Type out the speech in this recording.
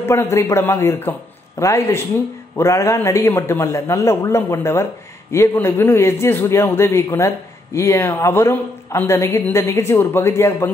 சிறப்பான திரைப்படமாக இருக்கும். ராய் லட்சுமி ஒரு அழகான நடிகை மட்டுமல்ல, நல்ல உள்ளம் கொண்டவர். இயக்குனர் வினு எஸ்.ஜே. சூர்யா உதவி இயக்குனர். அவரும் இந்த நிகழ்ச்சி ஒரு பகுதியாக பங்கு.